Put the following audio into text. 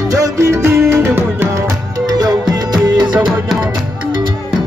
Yonkinti ni muɲa, yonkinti sogoɲo.